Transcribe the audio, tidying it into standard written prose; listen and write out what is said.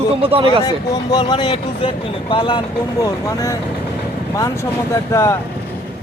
কম্বল তো অনেক আছে। কম্বল মানে A to Z মিলে পালান কম্বল মানে মানসম্মত একটা।